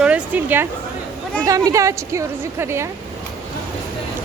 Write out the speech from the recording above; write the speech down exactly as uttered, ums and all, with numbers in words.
Orası değil, gel. Buradan bir daha çıkıyoruz yukarıya.